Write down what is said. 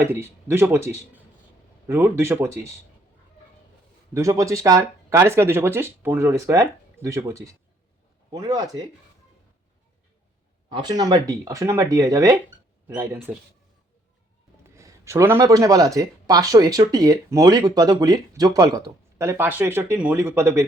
35, 225, root 225। 225 কার কার square 225? 15-র square 225। 15 আছে, option number D, option number D হয়ে যাবে রাইট অ্যান্সার। 16 নম্বর প্রশ্নে বলা আছে 561 এর মৌলিক উৎপাদকগুলির যোগফল কত? তাহলে 561-র মৌলিক উৎপাদক বের।